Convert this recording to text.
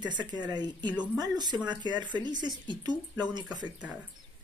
Te vas a quedar ahí. Y los malos se van a quedar felices y tú la única afectada.